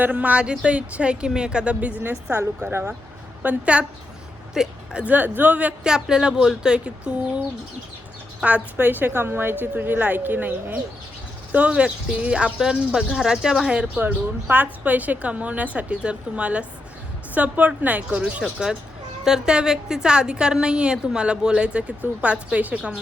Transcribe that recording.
तर माझी तर इच्छा आहे की मी एखादा बिझनेस चालू करावा, पण त्यात ते जो व्यक्ती आपल्याला बोलतोय की तू पाच पैसे कमवायची तुझी लायकी नाही आहे, तो व्यक्ती आपण घराच्या बाहेर पडून पाच पैसे कमवण्यासाठी जर तुम्हाला सपोर्ट नाही करू शकत, तर त्या व्यक्तीचा अधिकार नाही आहे तुम्हाला बोलायचं की तू पाच पैसे.